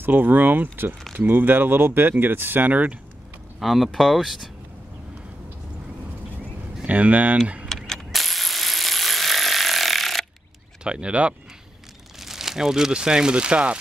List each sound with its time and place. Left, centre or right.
0.0 s speech: right
3.5 s speech: centre
6.8 s speech: right
7.6 s a sound: centre
10.8 s speech: right
12.2 s speech: centre; by 13.7 s right